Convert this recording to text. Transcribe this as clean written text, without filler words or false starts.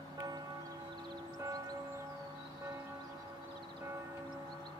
(no speech)